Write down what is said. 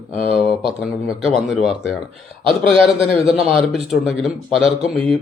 പത്രങ്ങളിലുമൊക്കെ വന്നൊരു വാർത്തയാണ്. അത് പ്രകാരം തന്നെ വിതരണം ആരംഭിച്ചിട്ടുണ്ടെങ്കിലും പലർക്കും ഈ